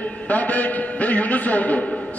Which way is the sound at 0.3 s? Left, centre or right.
Left.